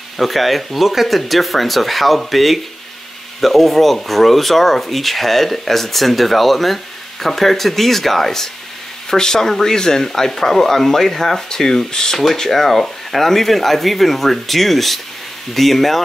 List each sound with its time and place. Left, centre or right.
0.2 s speech: centre
12.2 s speech: centre